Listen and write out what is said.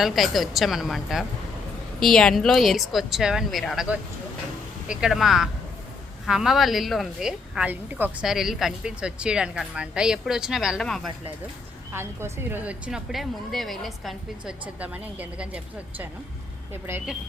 అయితే వచ్చామన్నమాట. ఈ ఎండలో తీసుకొచ్చామని మీరు అడగొచ్చు. ఇక్కడ మా అమ్మ వాళ్ళ ఇల్లు ఉంది. వాళ్ళ ఇంటికి ఒకసారి వెళ్ళి కనిపించి వచ్చేయడానికి అనమాట. ఎప్పుడు వచ్చినా వెళ్ళడం అవ్వట్లేదు. అందుకోసం ఈరోజు వచ్చినప్పుడే ముందే వెళ్ళేసి కనిపించి వచ్చేద్దామని ఇంకెందుకని చెప్పేసి వచ్చాను. ఇప్పుడైతే.